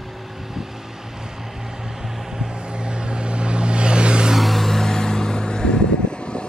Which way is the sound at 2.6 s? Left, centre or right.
Right.